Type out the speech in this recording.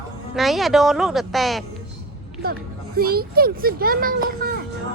ไหนอย่าโดนลูกเดี๋ยวแตก แบบเฮ้ยเจ๋งสุดยอดมากเลยค่ะ